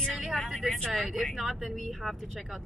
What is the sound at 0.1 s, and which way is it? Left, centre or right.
Vehicle, centre.